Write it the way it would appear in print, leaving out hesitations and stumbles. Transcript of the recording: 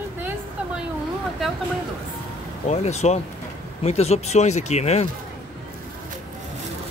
Desde o tamanho 1 até o tamanho 12. Olha só, muitas opções aqui, né?